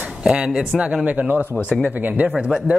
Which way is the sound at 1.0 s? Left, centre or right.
Right.